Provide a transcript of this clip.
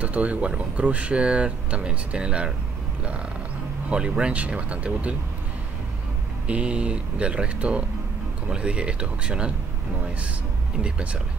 Esto es todo igual. Bonecrusher, también si tiene la Holly Branch es bastante útil. Y del resto, como les dije, esto es opcional, no es indispensable.